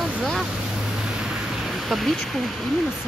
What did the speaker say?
За табличку именно с